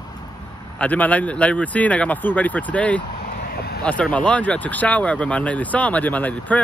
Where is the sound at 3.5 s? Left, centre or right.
Left.